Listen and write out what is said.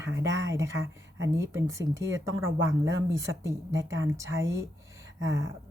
หาได้นะคะ อันนี้เป็นสิ่งที่จะต้องระวังและมีสติในการใช้